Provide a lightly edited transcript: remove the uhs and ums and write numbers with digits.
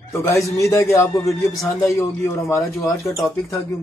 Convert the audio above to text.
तो गाइस उम्मीद है कि आपको वीडियो पसंद आई होगी और हमारा जो आज का टॉपिक था कि।